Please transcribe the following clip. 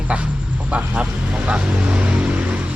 ตัดต้องตัดครับต้องตัด